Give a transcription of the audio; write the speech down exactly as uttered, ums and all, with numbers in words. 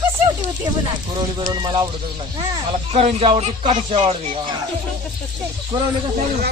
शेवटी होते पुन्हा. कुरवली बिरवली मला आवडतच नाही. मला करंजी आवडते, कडशी आवडते. हा. कुरवली कसं?